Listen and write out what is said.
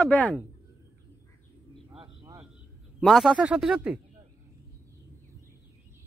ব্যাং মাছ আছে সত্যি সত্যি?